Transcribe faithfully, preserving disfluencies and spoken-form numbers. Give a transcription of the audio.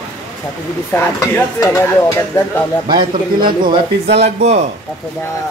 সাথে যদি স্যার আপনি এক্সট্রাভাবে অর্ডার দেন তাহলে ভাই তোর কি লাগবো ভাই? পিৎজা লাগবো অথবা।